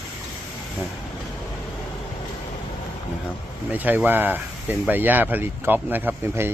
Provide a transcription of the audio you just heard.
นะครับ ไม่ใช่ว่าเป็นใบหญ้าผลิตก๊อปนะครับ เป็นใบ